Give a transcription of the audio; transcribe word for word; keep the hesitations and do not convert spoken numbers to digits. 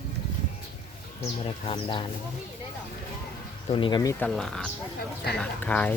ยังบ่ได้ข้ามด่านเลย ตรงนี้ก็มีตลาดตลาดขาย